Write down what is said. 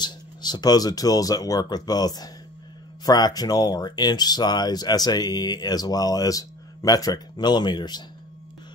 Supposed tools that work with both fractional or inch size SAE as well as metric millimeters.